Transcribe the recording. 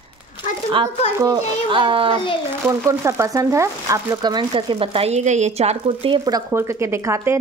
आपको कौन कौन सा पसंद है आप लोग कमेंट करके बताइएगा। ये 4 कुर्ती है, पूरा खोल करके दिखाते हैं।